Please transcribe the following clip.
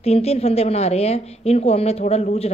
3-3 फंदे बना रहे हैं, इनको हमने थोड़ा लूज।